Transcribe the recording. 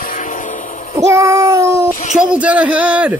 Whoa! Trouble dead ahead!